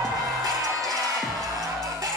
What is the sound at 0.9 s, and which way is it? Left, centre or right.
Music, right.